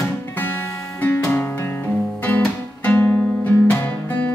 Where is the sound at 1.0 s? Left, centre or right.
Left.